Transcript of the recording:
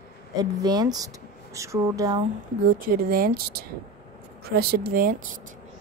Advanced, scroll down, go to advanced, press advanced.